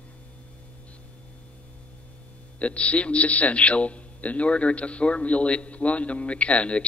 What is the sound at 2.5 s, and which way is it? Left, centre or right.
A man's voice, left.